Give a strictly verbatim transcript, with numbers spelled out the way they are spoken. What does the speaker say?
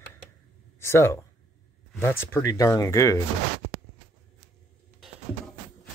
So, that's pretty darn good.